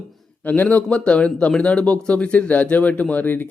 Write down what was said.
അങ്ങനെ നോക്കുമ്പോൾ തമിഴ്നാട് ബോക്സ് ഓഫീസിൽ രാജാവായിട്ട് മാറിയിരിക്കും.